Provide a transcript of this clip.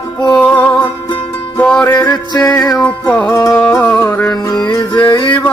পরের চেয়েও পর নিজেই।